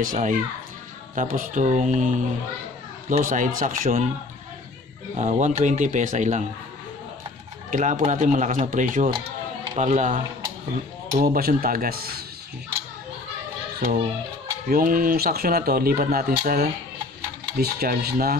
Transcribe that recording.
PSI. Tapos itong low side suction, 120 PSI lang. Kailangan po natin malakas na pressure para lumabas yung tagas. So, yung suction na to, lipat natin sa discharge na.